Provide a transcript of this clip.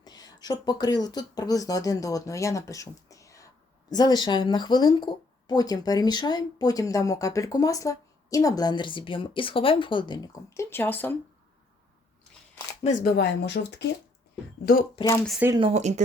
Щоб покрило, тут приблизно один до одного, я напишу. Залишаємо на хвилинку, потім перемішаємо, потім дамо капельку масла і на блендер зіб'ємо і сховаємо в холодильнику. Тим часом ми збиваємо жовтки до прям сильного інтенсивного.